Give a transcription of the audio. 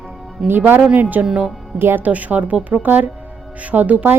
নিবারণের জন্য জ্ঞাত সর্বপ্রকার সদুপায়।